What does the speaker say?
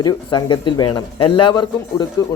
ഒരു സംഘത്തിൽ വേണം. എല്ലാവർക്കും ഉടുക്ക്.